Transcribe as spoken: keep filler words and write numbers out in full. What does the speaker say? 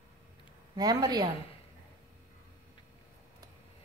Né, Mariana?